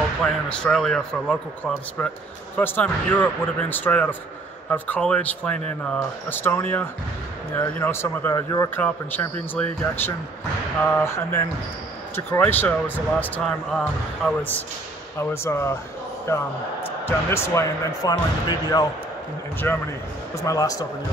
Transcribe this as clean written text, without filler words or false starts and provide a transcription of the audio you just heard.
Playing in Australia for local clubs, but first time in Europe would have been straight out of college, playing in Estonia, you know, some of the Eurocup and Champions League action, and then to Croatia was the last time I was down this way, and then finally in the BBL in Germany was my last stop in Europe.